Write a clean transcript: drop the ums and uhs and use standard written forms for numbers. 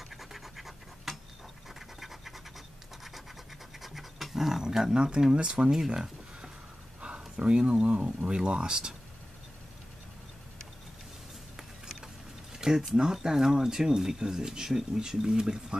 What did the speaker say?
Ah, we got nothing in this one either. Three in a row. We lost. It's not that hard too, because we should be able to find.